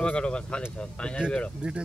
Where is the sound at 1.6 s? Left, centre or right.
Right.